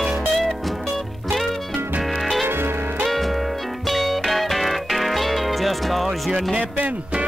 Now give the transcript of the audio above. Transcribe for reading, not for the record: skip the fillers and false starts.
Just 'cause you're nipping.